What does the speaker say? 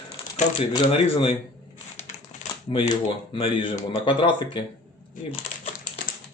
Кантрі вже нарізаний. Ми його наріжемо на квадратики і.